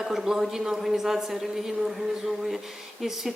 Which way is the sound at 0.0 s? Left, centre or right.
Centre.